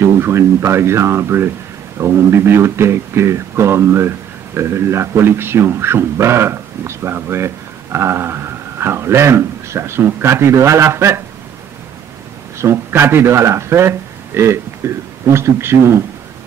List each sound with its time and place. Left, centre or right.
0.0 s speech: right
12.5 s speech: right